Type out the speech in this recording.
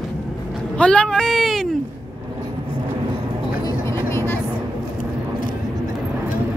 Halang rain! Pilipinas.